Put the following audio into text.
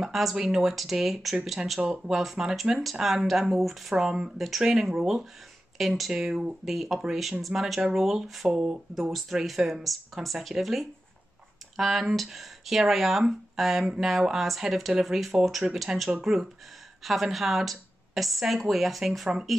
As we know it today, True Potential Wealth Management, and I moved from the training role into the operations manager role for those three firms consecutively. And here I am now as head of delivery for True Potential Group, having had a segue, I think, from